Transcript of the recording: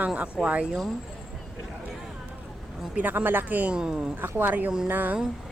Ang aquarium. Ang pinakamalaking aquarium ng